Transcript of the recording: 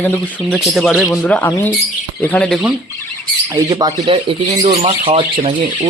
কিন্তু খুব সুন্দর খেতে পারবে বন্ধুরা। আমি এখানে দেখুন এই যে পাখিটা, একে কিন্তু ওর মা খাওয়াচ্ছে না, ও।